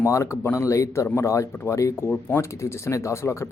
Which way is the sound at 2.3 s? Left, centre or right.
Left.